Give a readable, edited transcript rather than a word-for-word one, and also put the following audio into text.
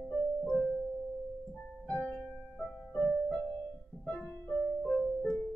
(no speech)